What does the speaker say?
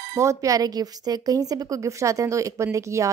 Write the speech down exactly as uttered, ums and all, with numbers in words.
बहुत प्यारे गिफ्ट्स थे। कहीं से भी कोई गिफ्ट्स आते हैं तो एक बंदे की याद।